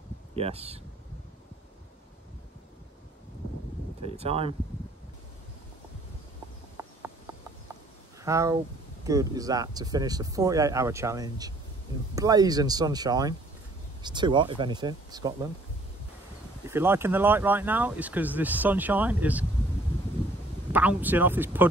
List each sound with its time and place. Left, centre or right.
0.4 s speech: centre
4.0 s speech: right
6.8 s clip-clop: centre
8.2 s speech: centre
16.6 s speech: centre
20.7 s speech: centre